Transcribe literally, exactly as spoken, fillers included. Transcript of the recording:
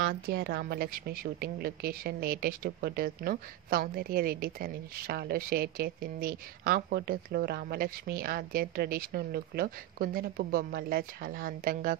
ఆద్య Ramalakshmi shooting location latest ఫొటోస్ను సౌందర్య రెడ్డి తన ఇన్స్టాలో share చేసింది. ఆ ఫొటోస్లో రామలక్ష్మి, ఆద్య ట్రెడిషనల్ లుక్లో కుందనపు బొమ్మల్లా చాలా అందంగా.